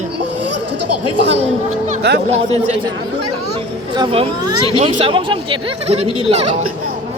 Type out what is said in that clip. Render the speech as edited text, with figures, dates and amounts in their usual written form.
มากฉันจะบอกให้ฟัง เดี๋ยวรอดูเลยนะเบื้องหลัง ครับผม ผมสาวกช่อง7นะ วันนี้พี่ดินหล่อ